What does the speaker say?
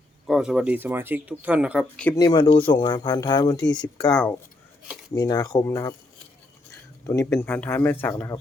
ก็สวัสดีสมาชิกทุกท่านนะครับ คลิปนี้มาดูส่งงานพานท้ายวันที่ 19 มีนาคมนะครับ ตัวนี้เป็นพานท้ายแม่สักนะครับ